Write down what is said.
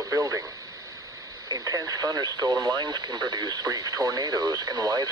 Building. Intense thunderstorm lines can produce brief tornadoes and